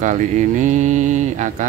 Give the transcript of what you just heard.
Kali ini akan